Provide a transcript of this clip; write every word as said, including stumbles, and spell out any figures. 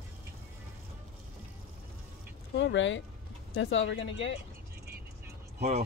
All right. That's all we're gonna get? Hold on.